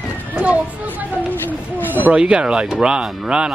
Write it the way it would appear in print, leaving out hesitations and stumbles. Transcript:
Yo, it feels like I'm moving forward. Bro, you got to run, run.